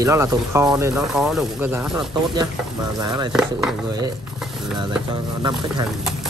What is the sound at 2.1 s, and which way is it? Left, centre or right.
Speech, centre.